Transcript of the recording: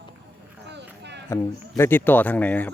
อันได้ติดต่อทางไหนครับ